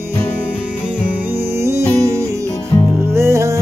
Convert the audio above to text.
मिलने।